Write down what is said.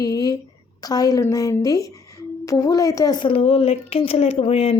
కాయలు ఉన్నాయండి. పువ్వులు అయితే అసలు లెక్కించలేకపోయాను.